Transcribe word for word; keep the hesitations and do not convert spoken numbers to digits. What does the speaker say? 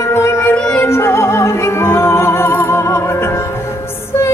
Poi mi riccioli.